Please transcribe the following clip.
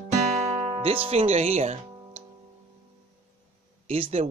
This finger here is the